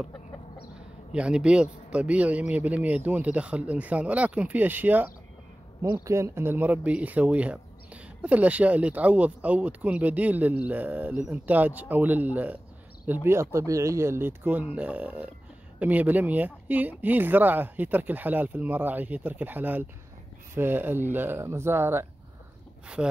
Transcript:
يعني بيض طبيعي 100% دون تدخل الإنسان. ولكن في أشياء ممكن أن المربي يسويها، مثل الأشياء اللي تعوض أو تكون بديل للإنتاج أو للبيئة الطبيعية اللي تكون 100%. هي الزراعة، هي ترك الحلال في المراعي، هي ترك الحلال في المزارع.